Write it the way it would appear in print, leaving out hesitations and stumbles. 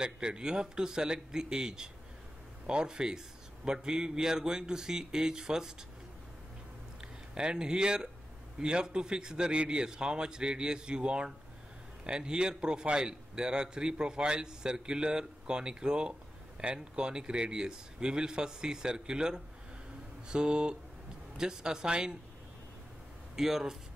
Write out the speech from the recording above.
Selected. You have to select the edge or face, but we are going to see edge first. And here you have to fix the radius, how much radius you want. And here profile, there are three profiles: circular, conic row and conic radius. We will first see circular. So just assign your